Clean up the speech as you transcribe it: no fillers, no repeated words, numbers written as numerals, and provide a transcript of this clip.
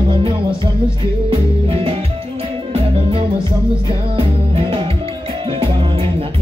Never know a summer's day. Never know a summer's time. Me born in a